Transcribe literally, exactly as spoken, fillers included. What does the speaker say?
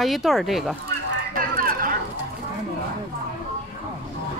一对儿这个。